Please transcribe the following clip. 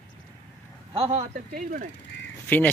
ہاں، ہاں، تے چاہیے بنے۔ فنش۔